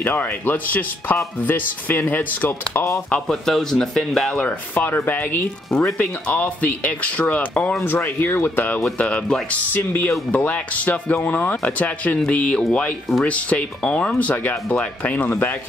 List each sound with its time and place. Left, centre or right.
0.0 s speech: left
3.1 s speech: centre
4.5 s speech: left
5.7 s speech: centre; by 8.8 s left
8.9 s speech: centre
9.8 s speech: left
10.3 s speech: centre